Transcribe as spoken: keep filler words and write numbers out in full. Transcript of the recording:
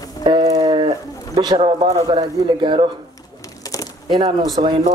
Bisha Ramadaan oo kale haddii la gaaro inaanu samayno.